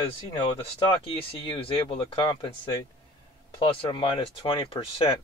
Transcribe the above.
As you know, the stock ECU is able to compensate plus or minus 20%.